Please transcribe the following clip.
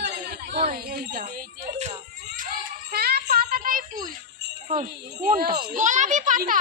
হ্যাঁ, পাতাটাই ফুল। কোনটা? গোলাপি পাতা।